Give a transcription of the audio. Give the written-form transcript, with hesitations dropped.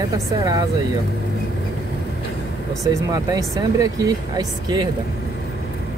Serasa aí, ó. Vocês mantêm sempre aqui à esquerda.